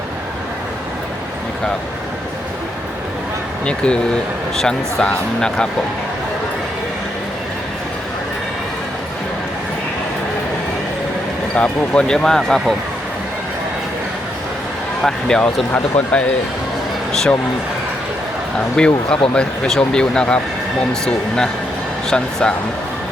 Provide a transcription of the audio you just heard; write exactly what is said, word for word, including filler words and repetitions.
นี่ครับ นี่คือชั้น สาม นะครับผม นี่ครับผู้คนเยอะมากครับผม ไปเดี๋ยวสุนพาทุกคนไป ชม อ่าวิวครับผมไปไปชมวิวนะครับ มุมสูงนะ ชั้น สาม